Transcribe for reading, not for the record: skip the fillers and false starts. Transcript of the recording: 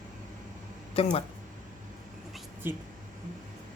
จังหวัด พิจิตร